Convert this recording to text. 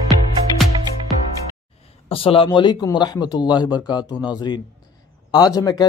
अस्सलामु अलैकुम रहमतुल्लाहि वबरकातुहू। नाज़रीन, आज हम एक